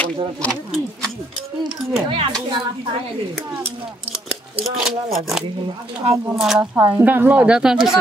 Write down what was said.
গামলা।